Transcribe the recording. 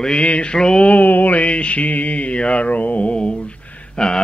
Slowly, she arose.